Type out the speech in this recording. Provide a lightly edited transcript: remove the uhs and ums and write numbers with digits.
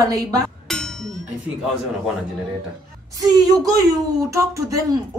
Neighbor. I think hao wazee wanakuwa na generator. See, you go, you talk to them.